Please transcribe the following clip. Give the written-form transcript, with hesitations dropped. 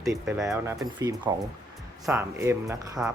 ติดไปแล้วนะ เป็นฟิล์มของ 3M นะครับ